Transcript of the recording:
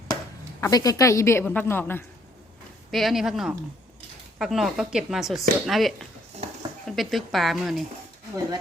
เอาไปใกล้ๆอีเบะบนผักนอกนะ เบะอันนี้ผักนอก ผักนอกก็เก็บมาสดๆนะเบะ มันเป็นตึกป่าเมื่อนี่ โอ้ยว่า